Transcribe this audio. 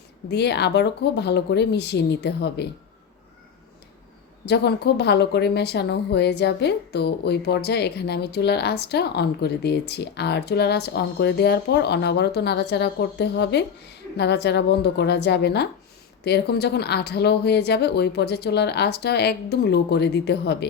দিয়ে আবারও খুব ভালো করে মিশিয়ে নিতে হবে। যখন খুব ভালো করে মেশানো হয়ে যাবে তো ওই পর্যায়ে এখানে আমি চুলার আঁচটা অন করে দিয়েছি। আর চুলার আঁচ অন করে দেওয়ার পর অনবরত নাড়াচাড়া করতে হবে, নাড়াচাড়া বন্ধ করা যাবে না। তো এরকম যখন আঠালো হয়ে যাবে ওই পর্যায়ে চুলার আঁচটা একদম লো করে দিতে হবে।